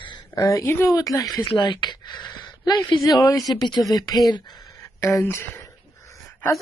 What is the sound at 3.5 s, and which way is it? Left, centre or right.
Speech, left.